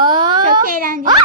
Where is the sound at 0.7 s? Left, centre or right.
Right.